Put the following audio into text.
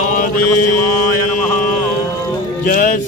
शिवाय नमः। जय।